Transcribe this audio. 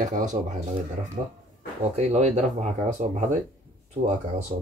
Kaaga soo baxday labadii darafba. Okay, labadii daraf waxaa kaaga soo baxday two a kaaga soo.